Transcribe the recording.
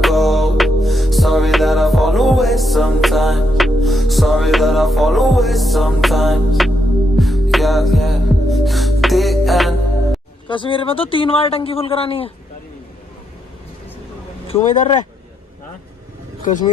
Go. Sorry that I fall away sometimes. Sorry that I fall away sometimes. Yeah, yeah. The end. Kashmir में तो 3 बार टंकी full करानी है। क्यों इधर रहे कश्मीर?